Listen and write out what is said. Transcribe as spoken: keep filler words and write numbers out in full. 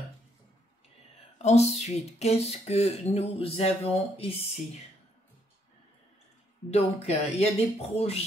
Ensuite, qu'est-ce que nous avons ici? Donc, il y a des projets.